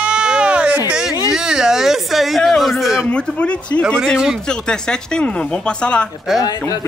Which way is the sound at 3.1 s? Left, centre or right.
Centre.